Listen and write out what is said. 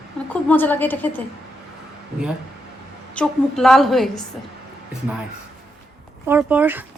মানে খুব মজা লাগে এটা খেতে। Yeah. চোখ মুখ লাল হয়ে গেছে। It's nice. পরপর।